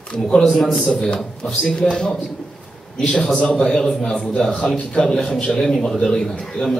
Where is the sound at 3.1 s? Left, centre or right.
Centre.